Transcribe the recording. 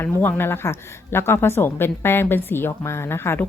ม่วงนั่นแหละค่ะ แล้วก็ผสมเป็นแป้งเป็นสีออกมานะคะทุก